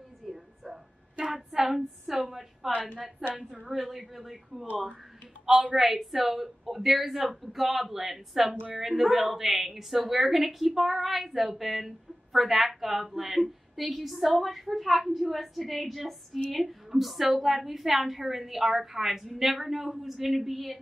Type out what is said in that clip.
Museum, so. That sounds so much fun. That sounds really, really cool. All right, so there's a goblin somewhere in the building. So we're going to keep our eyes open for that goblin. Thank you so much for talking to us today, Justine. I'm so glad we found her in the archives. You never know who's going to be in